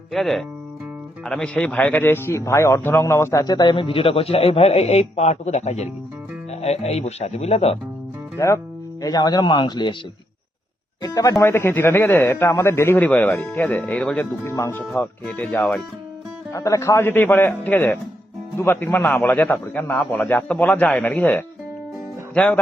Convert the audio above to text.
ঠিক আছে। আর আমি সেই ভাইয়ের কাছে এসেছি, ভাই অর্ধনগ্ন অবস্থায় আছে, তাই আমি ভিডিওটা করছি না। এই ভাইয়ের এই পাটুকু দেখাই আর কি, এই বসে আছে, বুঝলে তো। যাই হোক, এই যে আমার জন্য মাংস নিয়ে এসেছে। এটা আবার বাড়িতে খেয়েছি না, ঠিক আছে, এটা আমাদের ডেলিভারি বয়ের বাড়ি, ঠিক আছে। এই বলছে দু পিস মাংস খাও, খেয়ে টেয়ে যাও আর কি। আর তাহলে খাওয়া যেতেই পারে, ঠিক আছে। দুবার তিনবার না বলা যায়, তারপরে কেন না বলা যায়, আর তো বলা যায় না, ঠিক আছে। যাই হোক।